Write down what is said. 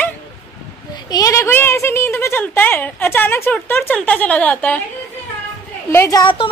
ये देखो, ये ऐसे नींद में चलता है, अचानक से उठता है और चलता चला जाता है। ले जा तो।